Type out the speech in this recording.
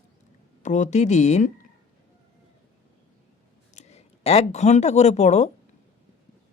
প্রতিদিন 1 ঘন্টা করে পড়ো।